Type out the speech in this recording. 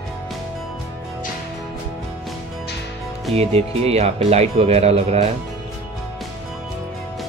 ये देखिए यहाँ पे लाइट वगैरह लग रहा है।